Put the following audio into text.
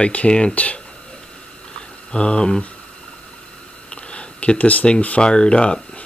I can't get this thing fired up.